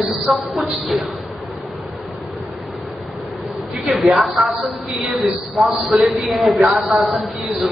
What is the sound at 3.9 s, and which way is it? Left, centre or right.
A woman's voice, centre.